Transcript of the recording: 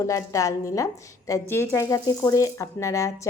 ছোলার ডাল নিলাম। তা যে জায়গাতে করে আপনারা।